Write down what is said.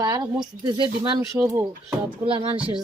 আর মসজিদে যে মানুষ হবো সবগুলা মানুষের।